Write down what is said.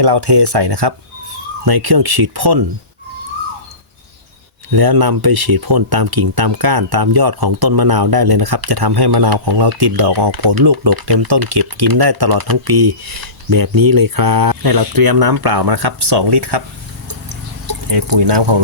เราเทใส่นะครับ ในเครื่องฉีดพ่น แล้วนำไปฉีดพ่นตามกิ่งตามก้านตามยอดของต้นมะนาวได้เลยนะครับ จะทำให้มะนาวของเราติดดอกออกผลลูกดกเต็มต้นเก็บกินได้ตลอดทั้งปี แบบนี้เลยครับให้เราเตรียมน้ำเปล่ามาครับ2 ลิตรครับ ไอ้ปุ๋ยน้ำของ